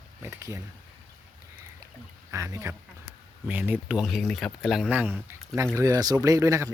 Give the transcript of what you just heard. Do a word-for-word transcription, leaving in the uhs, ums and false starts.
แม่ตะเคียน อ่านี่ครับ แม่นิดดวงเฮงนี่ครับกำลังนั่งนั่งเรือสรุปเลขด้วยนะครับ